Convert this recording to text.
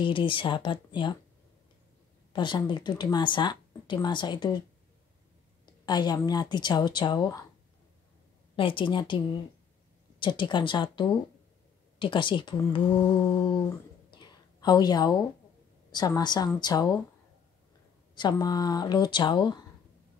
Sendiri sahabat ya. Barusan begitu dimasak itu ayamnya dijauh-jauh, lecinya dijadikan satu, dikasih bumbu hao yao sama sang jauh sama lo jauh.